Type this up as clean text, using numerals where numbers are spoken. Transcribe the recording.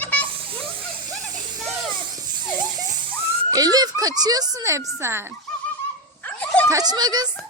Elif kaçıyorsun hep sen. Kaçma kız.